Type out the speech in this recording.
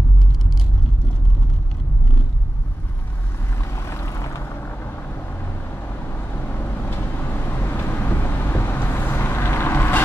(no speech)